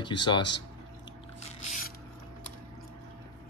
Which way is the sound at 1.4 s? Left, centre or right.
Centre.